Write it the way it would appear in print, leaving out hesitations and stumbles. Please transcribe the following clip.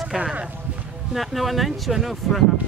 Na wananchi wanaofuraha.